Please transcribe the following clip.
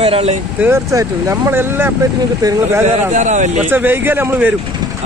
തീർച്ചയായിട്ടും നമ്മളെല്ലാ അപ്ഡേറ്റും നിങ്ങൾക്ക് തരും. നിങ്ങൾ ബേജാറാണ്, പക്ഷെ വൈകിയാൽ നമ്മൾ വരും.